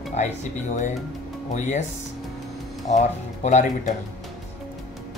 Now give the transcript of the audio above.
ICP OES और polarimeter.